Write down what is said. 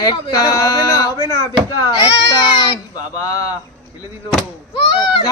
একটা। হবে না, হবে না, বেকার। একটা। বাবা ফেলে দিল।